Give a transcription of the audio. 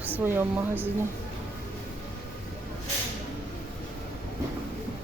В своем магазине.